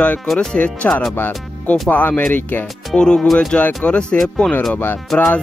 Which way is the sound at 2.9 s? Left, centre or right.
Centre.